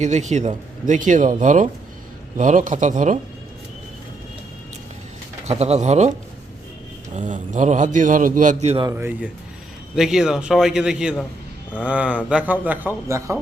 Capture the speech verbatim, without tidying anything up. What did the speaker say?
দেখিয়ে দাও, দেখিয়ে দাও, ধরো ধরো, খাতা ধরো, খাতাটা ধরো, হ্যাঁ ধরো, হাত দিয়ে ধরো, দু হাত দিয়ে ধরো, এই যে দেখিয়ে দাও, সবাইকে দেখিয়ে দাও, হ্যাঁ দেখাও দেখাও দেখাও।